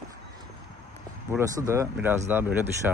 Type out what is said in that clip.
Burası da biraz daha böyle dışarı.